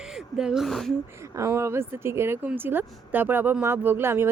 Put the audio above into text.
দেখো আমার অবস্থা ঠিক এরকম ছিল। তারপর আবার মা বকলো, আমি।